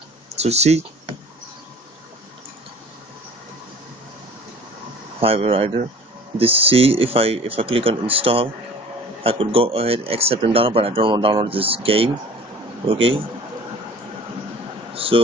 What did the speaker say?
So see, Highway Rider. This, see, if I click on install, I could go ahead, accept and download, but I don't want to download this game. Okay, so.